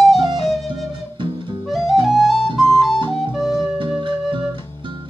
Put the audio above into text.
(no speech)